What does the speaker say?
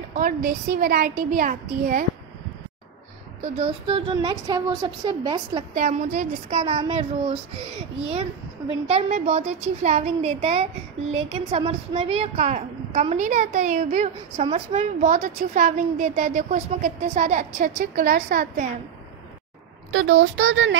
और देसी वैरायटी भी आती है। तो दोस्तों जो नेक्स्ट है वो सबसे बेस्ट लगता है मुझे, जिसका नाम है रोज़। ये विंटर में बहुत अच्छी फ्लावरिंग देता है, लेकिन समर्स में भी ये कम नहीं रहता, ये भी समर्स में भी बहुत अच्छी फ्लावरिंग देता है। देखो इसमें कितने सारे अच्छे अच्छे कलर्स आते हैं। तो दोस्तों जो